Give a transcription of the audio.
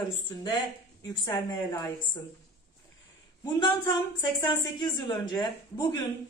Üstünde yükselmeye layıksın. Bundan tam 88 yıl önce bugün.